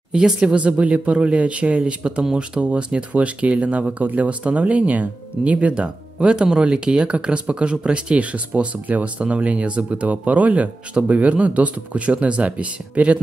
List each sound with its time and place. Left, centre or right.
0.1 s speech: centre